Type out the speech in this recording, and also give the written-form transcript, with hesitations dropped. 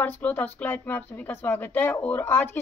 Cloth house life में आप सभी का स्वागत है। और आज की।